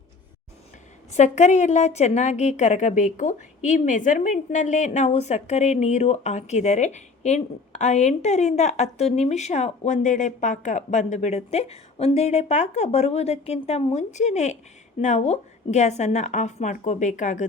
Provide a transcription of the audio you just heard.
ಸಕ್ಕರೆಯೆಲ್ಲ ಚೆನ್ನಾಗಿ ಕರಗಬೇಕು. ಈ ಮೆಜರ್ಮೆಂಟ್ನಲ್ಲೇ ನಾವು ಸಕ್ಕರೆ ನೀರು ಹಾಕಿದರೆ 8ರಿಂದ 10 ನಿಮಿಷ ಒಂದೆಳೆ ಪಾಕ ಬಂದು ಬಿಡುತ್ತೆ. ಒಂದೆಳೆ ಪಾಕ ಬರುವುದಕ್ಕಿಂತ ಮುಂಚೆಯೇ ನಾವು ಗ್ಯಾಸನ್ನು ಆಫ್ ಮಾಡ್ಕೋಬೇಕಾಗುತ್ತೆ.